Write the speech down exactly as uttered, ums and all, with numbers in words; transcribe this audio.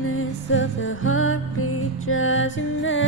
Of the heartbeat drives you mad.